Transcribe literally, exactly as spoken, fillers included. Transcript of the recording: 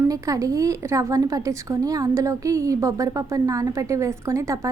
కడిగి రవ్వని పట్టించుకొని అందులోకి ఈ బొబ్బరి పప్పుని నానబెట్టి వేసుకొని.